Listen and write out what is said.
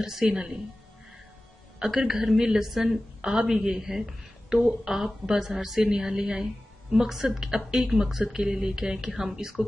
से ना लें। अगर घर में लहसुन आ भी गए हैं तो आप बाजार से नया ले आएं। मकसद, अब एक मकसद के लिए लेके आए कि हम इसको।